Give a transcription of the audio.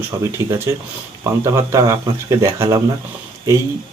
সবই ঠিক আছে। পান্তা ভাতটা আপনাদেরকে দেখালাম না। এই।